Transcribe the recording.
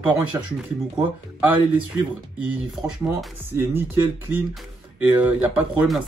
Parents ils cherchent une clim ou quoi, allez les suivre. Franchement, c'est nickel, clean. Et il n'y a pas de problème.